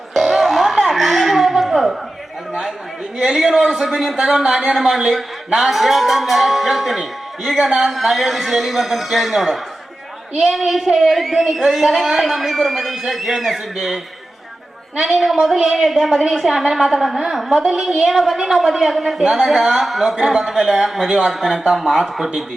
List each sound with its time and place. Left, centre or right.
0.1 s a sound: centre
3.2 s a man's voice: centre
15.3 s speech: centre
15.5 s a man's voice: centre
15.8 s a man's voice: centre